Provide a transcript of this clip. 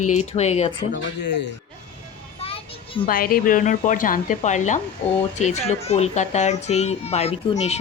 Late হয়ে গেছে। বাইরে বেরোনোর পর জানতে পারলাম ও চেয়েছিল কলকাতার যেই বারবিকিউ নেশন।